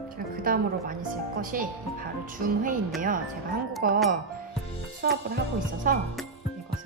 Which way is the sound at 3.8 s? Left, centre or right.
Right.